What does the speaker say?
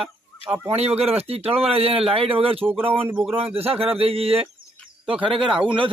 આ પાણી વગર વસ્તી ટળવળે છે અને લાઇટ વગર છોકરાઓ અને બોકરાઓની દશા ખરાબ થઈ ગઈ છે. તો ખરેખર આવું ન.